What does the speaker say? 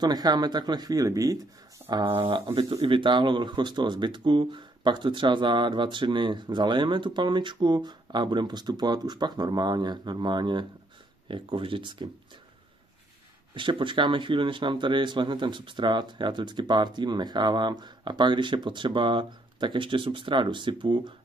To necháme takhle chvíli být, a aby to i vytáhlo vlhkost toho zbytku, pak to třeba za 2-3 dny zalejeme tu palmičku a budeme postupovat už pak normálně jako vždycky. Ještě počkáme chvíli, než nám tady slehne ten substrát, já to vždycky pár týdnů nechávám a pak, když je potřeba, tak ještě substrát dosypu.